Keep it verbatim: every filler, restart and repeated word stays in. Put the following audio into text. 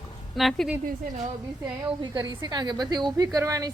નાખી દીધી છે ને હવે બીજી અહીંયા ઊભી કરી છે, કારણ કે બધી ઊભી કરવાની.